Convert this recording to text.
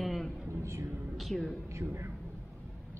29年。